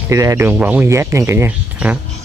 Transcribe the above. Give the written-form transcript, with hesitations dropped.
Đi ra đường Võ Nguyên Giáp nha cả nhà. Đó.